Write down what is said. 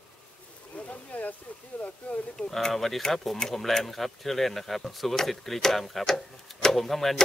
สวัสดีครับผมแลนครับชื่อเล่นนะครับสุวสิทธิ์กรีกรามครับ ผมทำงานอยู่